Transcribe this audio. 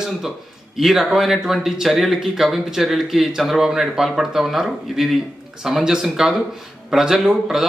ఈ రకమైనటువంటి చర్యలకి, కవ్వింపు చర్యలకి చంద్రబాబు నాయుడు పాల్పడుతూ ఉన్నారు. ఇది సమంజసం కాదు. ప్రజలు ప్రజా